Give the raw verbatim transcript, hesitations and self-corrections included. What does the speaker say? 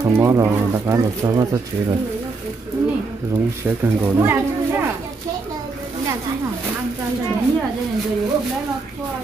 Không mó là đặc biệt là sao nó sẽ chỉ rồi giống sẽ cần gọi đi.